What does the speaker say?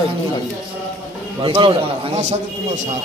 আমার সাথে তোমার সাথ।